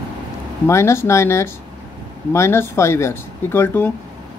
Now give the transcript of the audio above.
Minus 9x minus 5x equal to।